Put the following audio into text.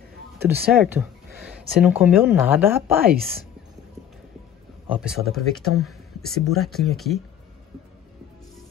Tudo certo? Você não comeu nada, rapaz. Ó, pessoal, dá pra ver que tá esse buraquinho aqui.